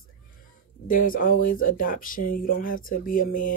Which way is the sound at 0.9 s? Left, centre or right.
Left.